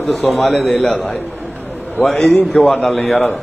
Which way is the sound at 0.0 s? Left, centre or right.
Centre.